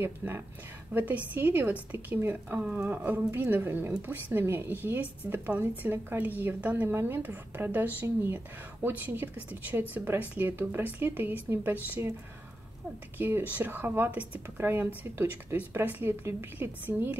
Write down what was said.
В этой серии вот с такими рубиновыми бусинами есть дополнительное колье. В данный момент в продаже нет. Очень редко встречаются браслеты. У браслета есть небольшие такие шероховатости по краям цветочка. То есть браслет любили, ценили.